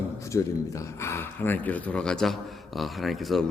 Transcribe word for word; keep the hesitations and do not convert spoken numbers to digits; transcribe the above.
구절입니다. 아, 하나님께로 돌아가자. 아, 하나님께서.